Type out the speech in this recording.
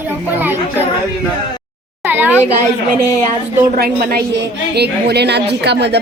Hey guys, मैंने आज दो drawing बनाई है। एक भोलेनाथ जी का मतलब।